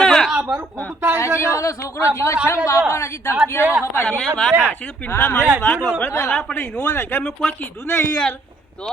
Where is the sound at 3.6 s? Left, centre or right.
Right.